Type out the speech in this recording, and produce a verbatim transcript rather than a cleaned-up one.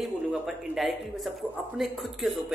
नहीं बोलूंगा, पर इनडायरेक्टली मैं सबको अपने खुद के शो पे।